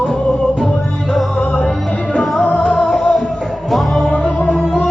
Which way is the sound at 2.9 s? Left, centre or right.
Centre.